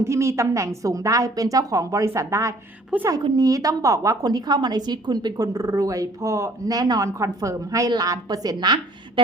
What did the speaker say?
ที่มีตำแหน่งสูงได้เป็นเจ้าของบริษัทได้ ผู้ชายคนนี้ต้องบอกว่าคนที่เข้ามาในชีวิตคุณเป็นคนรวยพอแน่นอน confirm ให้1,000,000%นะแต่